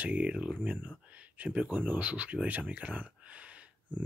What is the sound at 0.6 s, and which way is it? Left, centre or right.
Speech, right.